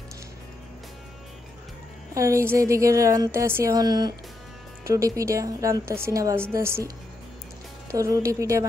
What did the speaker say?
আর এই যে এদিকে রানতে আসি এখন রুটি পিঠা রানতেছি না, বাজতে আসি। তো রুটি পিঠা।